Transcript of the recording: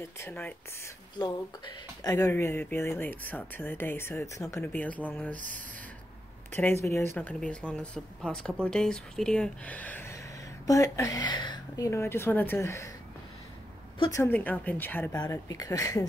Tonight's vlog, I got a really, really late start to the day, so it's not going to be as long as today's video is not going to be as long as the past couple of days video, but you know, I just wanted to put something up and chat about it because